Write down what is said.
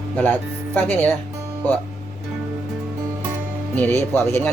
นั่นล่ะฟังเพลงนี้นะพ่อ นี่เด้พ่อไปเฮ็ดงาน